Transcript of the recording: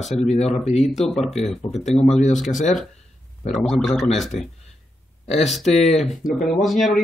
Hacer el video rapidito porque tengo más videos que hacer, pero vamos a empezar con este. Lo que les voy a enseñar ahorita.